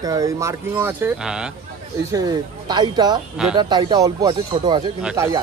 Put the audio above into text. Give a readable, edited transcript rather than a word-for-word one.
এই মার্কিংও আছে। হ্যাঁ। এই সে টাইটা, যেটা টাইটা অল্প আছে, ছোট আছে, কিন্তু টাই।